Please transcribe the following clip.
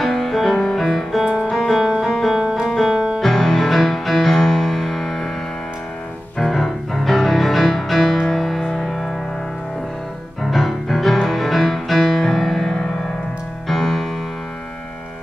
(no speech)